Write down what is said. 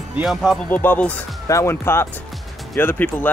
The unpoppable bubbles, that one popped. The other people left.